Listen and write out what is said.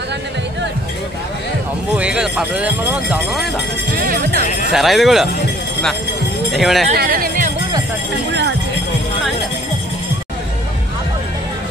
අම්බෝ ඒක කඩලා දැම්ම ගමන් දනවනේ බං. සැරයිද ගොඩ? නෑ. එහෙම නෑ. සැර නෙමෙයි අඹුල් රසක්. අඹුල් රසක්. කන්න.